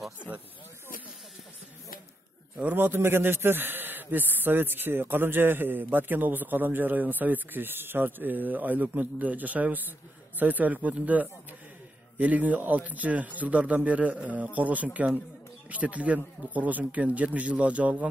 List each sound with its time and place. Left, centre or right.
2.6 s a man's voice: right